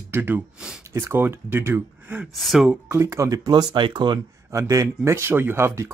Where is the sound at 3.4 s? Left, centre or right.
Right.